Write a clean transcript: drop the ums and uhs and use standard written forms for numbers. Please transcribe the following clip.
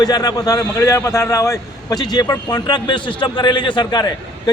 બજારના પથારા, મંગળ બજાર પથારા હોય, પછી જે પણ contract base system કરેલી છે સરકારે કે.